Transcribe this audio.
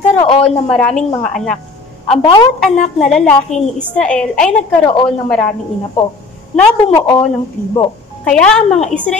Nagkaroon ng maraming mga anak. Ang bawat anak na lalaki ni Israel ay nagkaroon ng maraming inapo na bumuo ng tribo. Kaya ang mga Israel